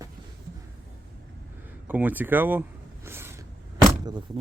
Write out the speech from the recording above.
Кому цікаво, телефонуйте.